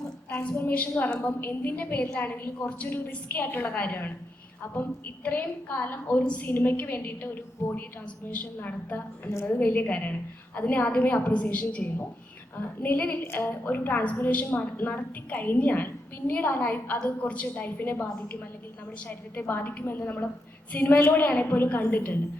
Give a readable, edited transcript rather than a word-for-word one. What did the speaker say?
Transformation എന്ന് പറയുമ്പം എന്തിന്റെ പേരിലാണെങ്കിലും കുറച്ചൊരു റിസ്ക്കി ആയിട്ടുള്ള കാര്യമാണ്. അപ്പം ഇത്രയും കാലം ഒരു സിനിമയ്ക്ക് വേണ്ടിയിട്ട് ഒരു ബോഡി ട്രാൻസ്ഫോർമേഷൻ നടത്തുക എന്നുള്ളത് വലിയ കാര്യമാണ്. അതിനെ ആദ്യമേ അപ്രിസിയേഷൻ ചെയ്യുന്നു. നിലവിൽ ഒരു ട്രാൻസ്ഫോർമേഷൻ നടത്തി കഴിഞ്ഞാൽ പിന്നീട് ആ ലൈഫ് അത് കുറച്ച് ലൈഫിനെ ബാധിക്കും, അല്ലെങ്കിൽ നമ്മുടെ ശരീരത്തെ ബാധിക്കുമെന്ന് നമ്മൾ സിനിമയിലൂടെയാണെങ്കിൽ പോലും കണ്ടിട്ടുണ്ട്.